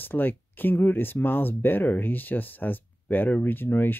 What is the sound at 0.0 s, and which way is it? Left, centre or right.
Speech, left.